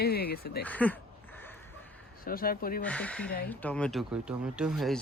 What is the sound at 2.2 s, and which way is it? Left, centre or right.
Speech, left.